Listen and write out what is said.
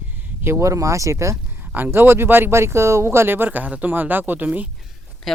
हे वरमा असे तर आणि गवत बी बारीक बारीक उगाले बरं का. आता तुम्हाला दाखवतो मी. हे.